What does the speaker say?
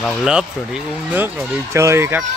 Vào lớp rồi đi uống nước rồi đi chơi các.